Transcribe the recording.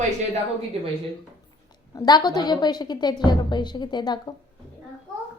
पैसे दाखव, किती पैसे? दाखव तुझे पैसे किती आहेत, तुझ्याकडे पैसे किती आहेत दाखव.